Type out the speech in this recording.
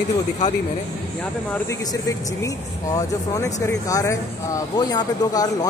थी वो दिखा दी मैंने। यहाँ पे मारुति की सिर्फ एक जिमनी और जो फ्रोनिक्स करके कार है वो यहाँ पे दो कार लॉन्च।